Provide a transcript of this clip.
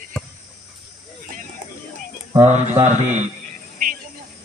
और इस बार भी।